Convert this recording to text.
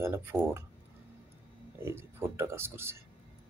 এখানে 4, এই যে 4টা কাজ করছে।